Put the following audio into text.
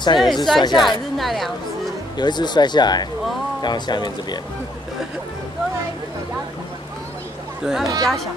所以摔下来是那两只，有一只摔下来，哦，刚刚下面这边。对，它比较小。